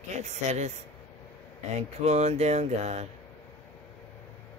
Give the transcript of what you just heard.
Katsetis, and come on down, God.